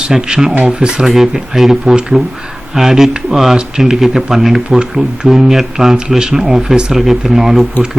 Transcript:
Section ఆఫీసర్కి అయితే 5 పోస్టులు, ఆడిట్ అసిస్టెంట్కి అయితే 12 పోస్టులు, జూనియర్ ట్రాన్స్లేషన్ ఆఫీసర్కి అయితే 4 పోస్టులు.